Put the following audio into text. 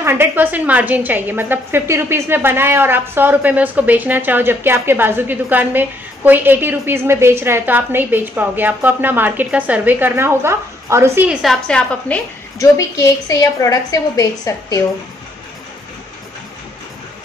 100% margin चाहिए, मतलब 50 rupees में बना है और आप 100 रुपये में उसको बेचना चाहो, जबकि आपके बाजू की दुकान में कोई 80 रुपीज़ में बेच रहा है, तो आप नहीं बेच पाओगे। आपको अपना मार्केट का सर्वे करना होगा और उसी हिसाब से आप अपने जो भी केक्स है या प्रोडक्ट्स है वो बेच सकते हो।